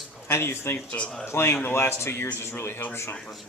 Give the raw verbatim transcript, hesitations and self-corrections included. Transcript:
How do you think the playing the last two years has really helped Shumpert?